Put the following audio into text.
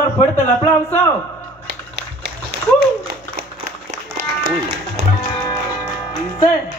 Fuerte el aplauso. Uy. Dice.